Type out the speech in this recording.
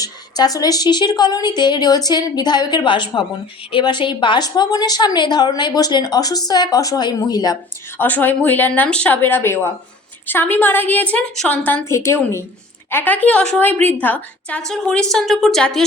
চাঁচলের শিশির কলোনিতে রয়েছেন বিধায়কের বাসভবন। এবার সেই বাসভবনের সামনে ধর্নায় বসলেন অসুস্থ এক অসহায় মহিলা। অসহায় মহিলার নাম সাবেরা বেওয়া। স্বামী মারা গিয়েছেন, সন্তান থেকেও নেই। একাকী অসহায় বৃদ্ধা চাঁচল হরিশ্চন্দ্রপুর জাতীয়।